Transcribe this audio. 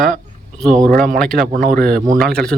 So ஒரு வேளை முளைக்கல அப்படின்னா ஒரு 3 நாள் கழிச்சு.